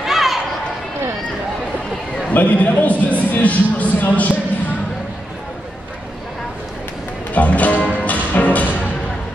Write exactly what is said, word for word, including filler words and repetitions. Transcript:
Lady Devils, this is your sound check.